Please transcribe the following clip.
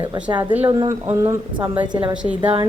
പക്ഷെ അതിലൊന്നും ഒന്നും സംഭവിച്ചില്ല. പക്ഷെ ഇതാണ്.